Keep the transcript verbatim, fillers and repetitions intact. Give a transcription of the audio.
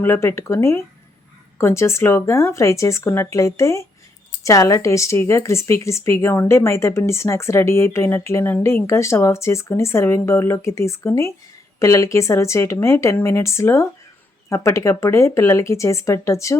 లో పెట్టుకుని కొంచెం స్లోగా ఫ్రై చేసుకున్నట్లయితే చాలా టేస్టీగా క్రిస్పీ క్రిస్పీగా ఉండే మైదాపిండి స్నాక్స్ రెడీ అయిపోయినట్లేనండి. ఇంకా స్టవ్ ఆఫ్ చేసుకుని సర్వింగ్ బౌల్లోకి తీసుకుని పిల్లలకి సర్వ్ చేయటమే. టెన్ మినిట్స్లో అప్పటికప్పుడే పిల్లలకి చేసి పెట్టచ్చు.